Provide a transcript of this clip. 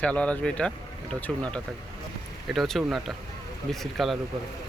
সালোয়ার আসবে এটা। এটা হচ্ছে উন্নাটা থাকবে, এটা হচ্ছে উন্নাটা বিস্কিট কালার উপরে।